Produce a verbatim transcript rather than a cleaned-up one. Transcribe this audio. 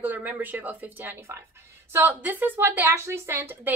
Regular membership of fifteen ninety-five. So this is what they actually sent. They